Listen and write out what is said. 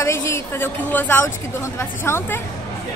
Acabei de fazer o Killua's Out do Hunter vs Hunter.